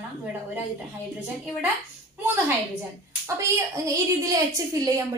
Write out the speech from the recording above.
ഇവിടെ ഒരു ഹൈഡ്രജൻ, ഇവിടെ 3 ഹൈഡ്രജൻ. അപ്പൊ ഈ രീതിയിൽ എച്ച് ഫില്ല് ചെയ്യാൻ.